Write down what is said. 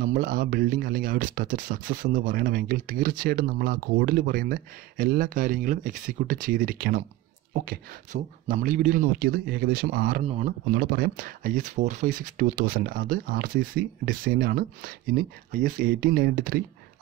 നമ്മൾ ആ ബിൽഡിംഗ് അല്ലെങ്കിൽ ആ ഒരു സ്ട്രക്ചർ സക്സസ് എന്ന് പറയണമെങ്കിൽ തീർച്ചയായിട്ടും നമ്മൾ ആ കോഡിൽ പറയുന്ന എല്ലാ കാര്യങ്ങളും എക്സിക്യൂട്ട് ചെയ്തിരിക്കണം. ഓക്കെ, സോ നമ്മൾ ഈ വീഡിയോയിൽ നോക്കിയത് ഏകദേശം ആറെണ്ണമാണ്. ഒന്നുകൂടെ പറയാം, IS 456:2000 അത് RCC ഡിസൈനാണ്. ഇനി IS 1893.